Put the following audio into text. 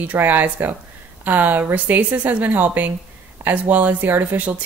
Dry eyes go. Restasis has been helping, as well as the artificial